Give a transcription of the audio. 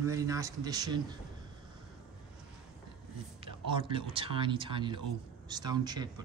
Really nice condition. The odd little tiny, tiny little stone chip, but